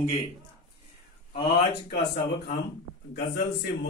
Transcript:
होंगे। आज का सबक हम गजल से।